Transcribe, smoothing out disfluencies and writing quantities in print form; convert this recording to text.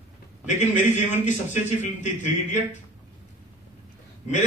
लेकिन मेरी जीवन की सबसे अच्छी फिल्म थी थ्री इडियट। मेरे।